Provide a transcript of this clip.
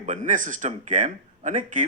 બંને સિસ્ટમ કેમ અને કેવી